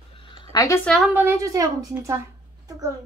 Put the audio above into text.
알겠어요. 한번 해주세요. 그럼 진짜. 조금.